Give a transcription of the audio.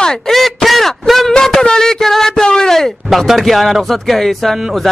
Ii keena dhammaantood, ii keena, la daaweynay. Dhakhtarkii aanan ruqsad ka haysan.